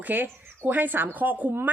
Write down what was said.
เคครูให้ 3 ข้อครู